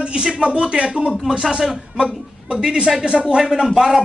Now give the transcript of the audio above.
Mag-isip mabuti at kung magdi-decide ka sa buhay mo ng bara.